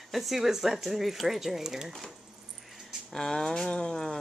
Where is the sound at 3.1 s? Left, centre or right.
Centre.